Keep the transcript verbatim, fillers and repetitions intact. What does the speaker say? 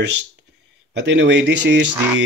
But anyway, this is the